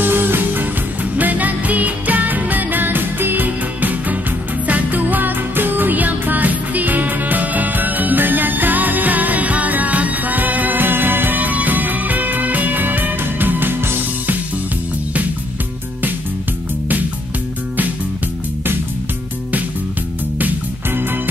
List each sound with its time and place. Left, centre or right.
0.0 s music: right
20.3 s music: right